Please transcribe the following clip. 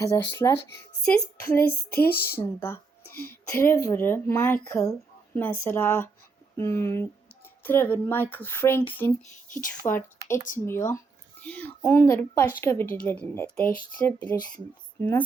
Arkadaşlar, siz PlayStation'da Trevor'ı Michael mesela, Trevor, Michael, Franklin hiç fark etmiyor. Onları başka birilerine değiştirebilirsiniz. Nasıl?